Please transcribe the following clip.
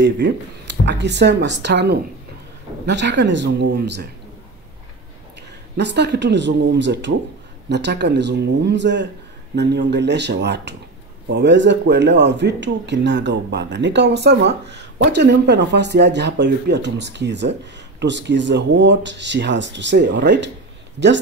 Hivi akisema, "Stano, nataka nizungumze, na sitaki tu nizungumze tu, nataka nizungumze na niongeleshe watu waweze kuelewa vitu kinaga ubaga." Nikasema wacha nimpe nafasi aje hapa hivi pia tumsikize, tusikize what she has to say. Alright? Just.